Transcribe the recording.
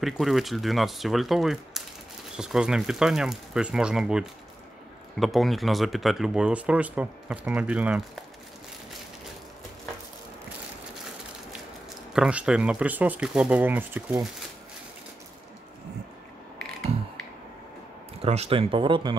Прикуриватель 12-вольтовый со сквозным питанием, то есть можно будет дополнительно запитать любое устройство автомобильное. Кронштейн на присоске к лобовому стеклу. Кронштейн поворотный.